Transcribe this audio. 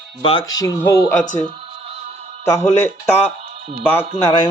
বাঘ সিংহও আছে। তাহলে তা বাঘ নারায়ণ।